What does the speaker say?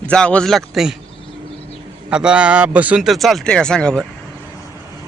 जावंच लागतंय. आता बसून तर चालते का सांगा बरं?